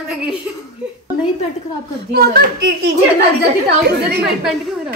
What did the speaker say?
नहीं, पैंट खराब कर दी। वो तो कीचड़ लग जाती, टांग हो जाती, मेरी पैंट क्यों खराब?